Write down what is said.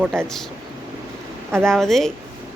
போட்டாச்சு. அதாவது.